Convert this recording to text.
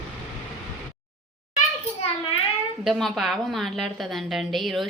ఇదో మా పాప మాట్లాడుతుందంటండి ఈరోజు.